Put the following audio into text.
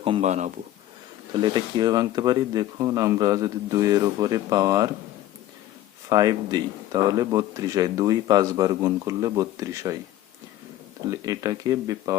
এরকম বানাবো। তাহলে এটা কীভাবে ভাঙতে পারি? দেখুন, আমরা যদি দুইয়ের উপরে পাওয়ার 5 দিই তাহলে 32 হয়, 2 পাঁচবার গুণ করলে 32 হয়। তাহলে এটাকে পাওয়ার